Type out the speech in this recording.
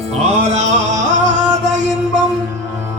ஆளாத இன்பம்.